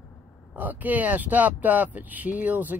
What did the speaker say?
Okay, I stopped off at Scheels.